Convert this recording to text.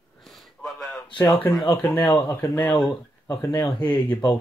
See, I can now hear your bolting.